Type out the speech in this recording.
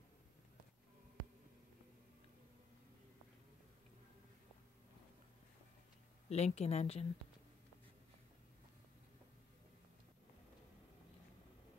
Lincoln engine.